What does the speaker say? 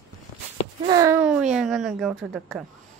Now we are gonna go to the car.